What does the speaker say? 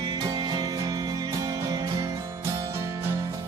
(no speech)